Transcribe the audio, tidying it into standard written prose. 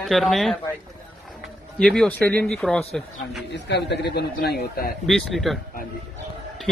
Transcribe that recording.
कर रहे हैं। ये भी ऑस्ट्रेलियन की क्रॉस है। हाँ जी, इसका भी तकरीबन उतना ही होता है, 20 लीटर। हाँ जी।